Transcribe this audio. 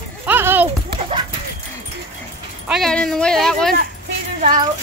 Uh-oh. I got in the way of that one. Taser's out.